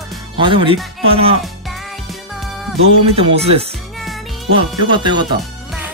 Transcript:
あ、でも立派な、どう見てもオスです。わ、よかったよかった。